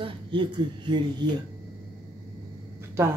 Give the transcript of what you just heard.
Hier, hier, hier. Putain.